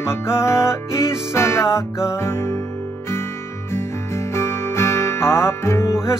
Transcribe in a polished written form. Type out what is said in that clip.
Makaisalakan. Apo.